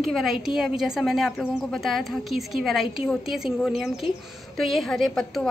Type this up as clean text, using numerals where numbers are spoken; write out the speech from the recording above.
की वैरायटी है, अभी जैसा मैंने आप लोगों को बताया था कि इसकी वैरायटी होती है सिंगोनियम की, तो ये हरे पत्तों